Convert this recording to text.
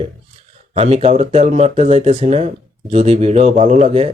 আমি কারোর তেল মারতে যাইতেছি না, যদি ভিডিও ভালো লাগে।